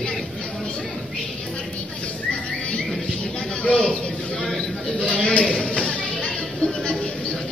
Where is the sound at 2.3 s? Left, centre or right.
Left.